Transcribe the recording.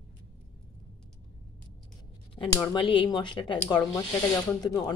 আর normally এই মশলাটা, গরম মশলাটা যখন তুমি